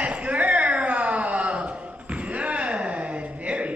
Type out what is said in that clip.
Girl. Good. Very.